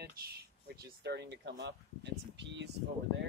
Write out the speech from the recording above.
Which is starting to come up, and some peas over there.